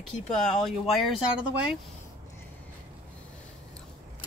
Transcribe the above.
Keep all your wires out of the way.